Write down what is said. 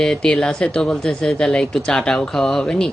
তেল আছে, তো বলতেছে তাহলে একটু চাটাও খাওয়া হবে নি।